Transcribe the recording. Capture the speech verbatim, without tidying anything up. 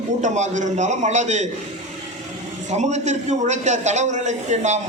கூட்டமாக இருந்தாலும் அல்லது சமூகத்திற்கு உழைத்த தலைவர்களுக்கு நாம்.